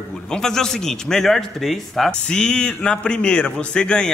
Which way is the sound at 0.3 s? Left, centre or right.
Centre.